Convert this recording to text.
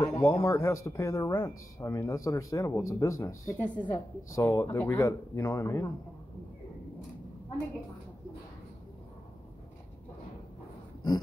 Walmart has to pay their rents. I mean, that's understandable. It's a business. But this is a. So that we got, you know what I mean? Let me get my husband.